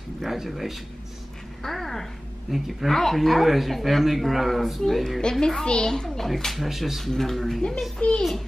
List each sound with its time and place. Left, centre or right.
0.5 s a child's voice: centre
2.5 s speech: centre
2.9 s a child's voice: centre
8.0 s a child's voice: left